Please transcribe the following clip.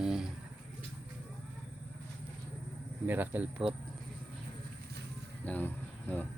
Miracle fruit. No, oh.